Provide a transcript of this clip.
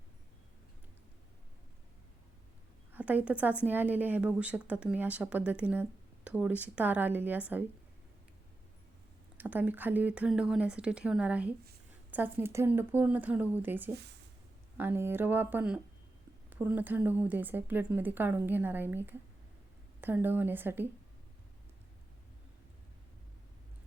आता इथं चाचणी आलेली आहे, बघू शकता तुम्ही. अशा पद्धतीनं थोडीशी तार आलेली असावी. आता मी खाली थंड होण्यासाठी ठेवणार आहे. चाचणी पूर्ण थंड होऊ द्यायची आणि रवा पण पूर्ण थंड होऊ द्यायचा आहे. प्लेटमध्ये काढून घेणार आहे मी का थंड होण्यासाठी.